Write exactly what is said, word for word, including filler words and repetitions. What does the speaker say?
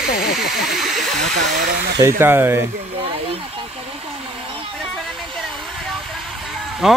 Ahí está, eh. Pero solamente era una, la otra no estaba.